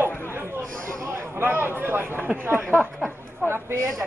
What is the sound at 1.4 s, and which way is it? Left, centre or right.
Speech, right.